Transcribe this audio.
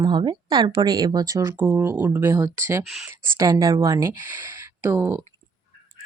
হবে। তারপরে এবছর কুহু উঠবে হচ্ছে স্ট্যান্ডার্ড ওয়ানে। তো।